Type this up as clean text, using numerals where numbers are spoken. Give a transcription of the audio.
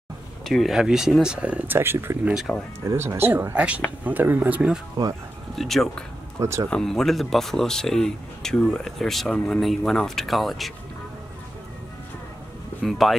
Dude, have you seen this? It's actually a pretty nice color. It is a nice color. Actually, you know what that reminds me of? What? The joke. What's up? What did the buffalo say to their son when they went off to college? Bye.